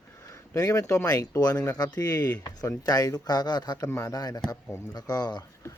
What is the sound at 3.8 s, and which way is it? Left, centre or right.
Speech, left.